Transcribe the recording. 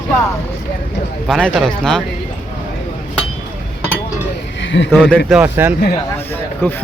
বানাই তারস না। তো দেখতে পাচ্ছেন খুব।